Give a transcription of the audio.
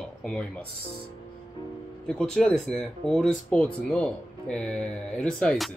思います。で、こちらですね、オールスポーツの、L サイズ。